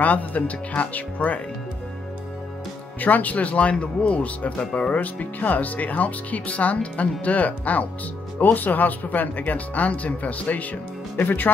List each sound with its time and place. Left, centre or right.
0.0 s speech: left
3.0 s speech: left
4.6 s speech: left
4.9 s speech: left
11.2 s speech: left